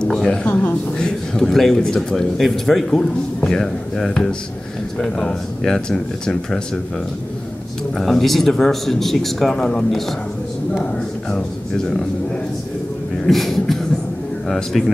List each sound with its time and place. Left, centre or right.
0.0 s speech: centre
0.5 s speech: left
0.9 s speech: centre
8.0 s speech: centre
13.3 s speech: centre